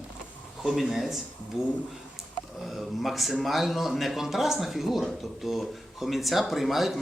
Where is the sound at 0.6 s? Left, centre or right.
Centre.